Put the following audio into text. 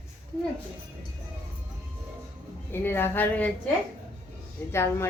ঠিক আছে, এনে রাখা রয়েছে। আলমারি।